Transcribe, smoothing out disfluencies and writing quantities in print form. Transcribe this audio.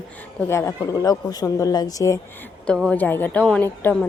তো গাঁদা ফুলগুলোও খুব সুন্দর লাগছে। তো জায়গাটাও অনেকটা।